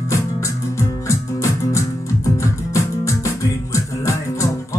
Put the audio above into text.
Been with the life of.